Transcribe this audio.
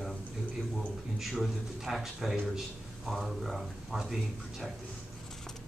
It will ensure that the taxpayers are being protected.